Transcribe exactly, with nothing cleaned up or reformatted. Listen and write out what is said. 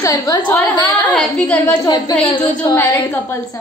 करवा चौथ है और हाँ, ना, हैप्पी करवा चौथ भाई, जो जो मैरिड कपल्स हैं।